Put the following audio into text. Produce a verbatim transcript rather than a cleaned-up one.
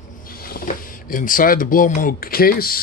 Inside the blow mold case,